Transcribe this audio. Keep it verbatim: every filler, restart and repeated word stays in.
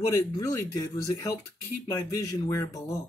What it really did was it helped keep my vision where it belonged.